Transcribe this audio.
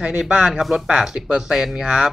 ช้ในบ้านครับลด 80% ครับ